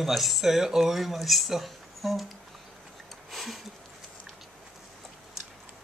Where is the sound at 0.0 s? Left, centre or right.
Centre.